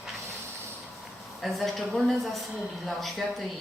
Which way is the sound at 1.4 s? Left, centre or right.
Centre.